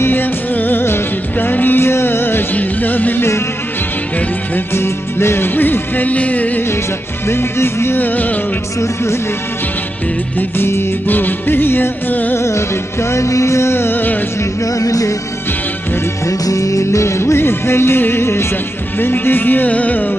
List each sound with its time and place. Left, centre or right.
0.0 s music: left
2.5 s music: left
4.6 s music: left
5.5 s music: left
7.2 s music: left
8.8 s music: left
11.1 s music: left
12.4 s music: left
14.4 s music: left
16.3 s music: left
18.9 s music: left